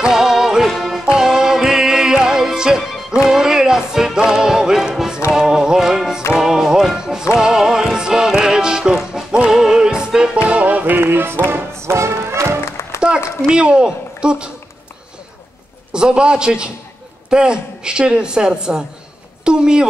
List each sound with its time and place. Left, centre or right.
0.1 s music: centre
10.5 s music: right
11.0 s music: right
11.8 s music: right
12.6 s music: left
13.5 s speech: centre
15.9 s a woman's voice: centre